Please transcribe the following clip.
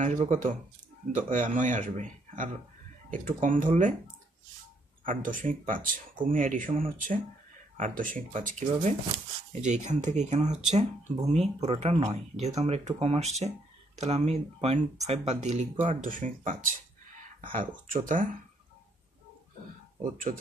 আসবে কত? 9 আসবে। আর একটু কম ধরলে 8.5। ভূমি আইডি সমান হচ্ছে 8.5। কীভাবে? এই যে এখান থেকে এখানে হচ্ছে ভূমি পুরোটা 9, যেহেতু আমরা একটু কম আসছে তাহলে আমি 0.5 বাদ দিয়ে লিখবো 8.5। আর উচ্চতা।